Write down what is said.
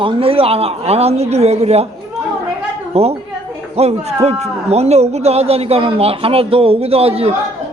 막내도 안 왔는데 왜 그래? 어? 아니, 그 막내 오기도 하자니까는 하나 더 오기도 하지.